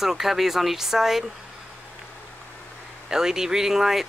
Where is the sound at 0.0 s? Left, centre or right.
Centre.